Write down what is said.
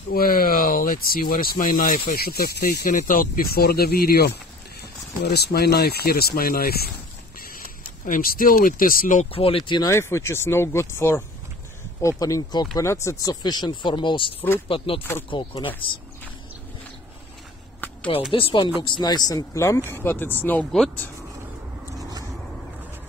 Well, let's see, where is my knife? I should have taken it out before the video. Where is my knife? Here is my knife. I'm still with this low quality knife, which is no good for opening coconuts. It's sufficient for most fruit, but not for coconuts. Well, this one looks nice and plump, but it's no good.